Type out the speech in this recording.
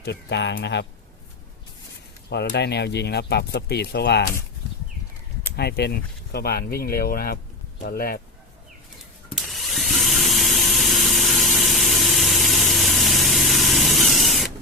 จุดกลางนะครับ พอเราได้แนวยิงแล้วปรับ speed สว่าน ให้เป็นสว่านวิ่งเร็วนะครับ ตอนแรก